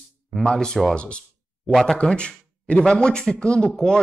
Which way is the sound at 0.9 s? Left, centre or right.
Left.